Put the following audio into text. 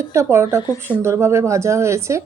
একটা পরোটা খুব সুন্দরভাবে ভাজা হয়েছে।